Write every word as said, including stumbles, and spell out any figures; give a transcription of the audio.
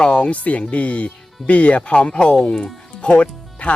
ร้องเสียงดี เบียร์พร้อมพงษ์พจน์